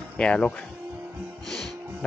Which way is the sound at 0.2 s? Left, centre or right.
Centre.